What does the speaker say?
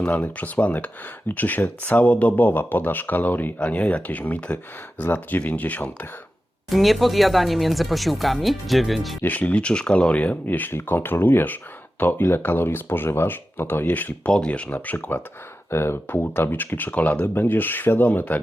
Przesłanek. Liczy się całodobowa podaż kalorii, a nie jakieś mity z lat 90. Niepodjadanie między posiłkami. 9. Jeśli liczysz kalorie, jeśli kontrolujesz to, ile kalorii spożywasz, no to jeśli podjesz na przykład pół tabliczki czekolady, będziesz świadomy tego.